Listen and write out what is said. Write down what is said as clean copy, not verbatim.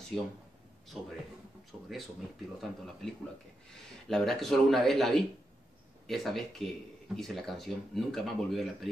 Sobre eso me inspiró tanto la película que la verdad es que solo una vez la vi, esa vez que hice la canción, nunca más volví a ver la película.